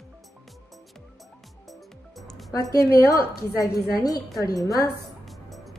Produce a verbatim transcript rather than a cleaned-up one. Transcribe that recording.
分け目をギザギザに取ります。